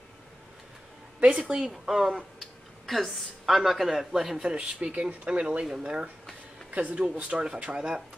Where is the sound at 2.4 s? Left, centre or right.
Centre.